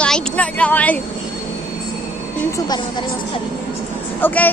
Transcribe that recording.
Like, no, no. Super, to tady zastaví. OK.